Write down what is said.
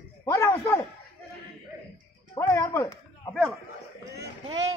போடா, first ball போடா. யார் பால்? அப்படியே.